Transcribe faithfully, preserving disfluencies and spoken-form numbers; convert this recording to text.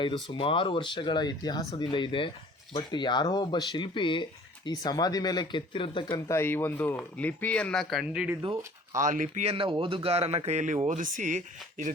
ಇದು ಸುಮಾರು ವರ್ಷಗಳ ಇತಿಹಾಸದಿಂದ ಇದೆ. ಬಟ್ ಯಾರೋ ಒಬ್ಬ ಶಿಲ್ಪಿ ಈ ಸಮಾಧಿ ಮೇಲೆ ಕೆತ್ತಿರತಕ್ಕಂಥ ಈ ಒಂದು ಲಿಪಿಯನ್ನ ಕಂಡಿಡಿದು, ಆ ಲಿಪಿಯನ್ನ ಓದುಗಾರನ ಕೈಯಲ್ಲಿ ಓದಿಸಿ ಇದು.